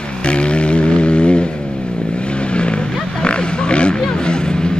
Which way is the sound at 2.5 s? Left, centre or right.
Left.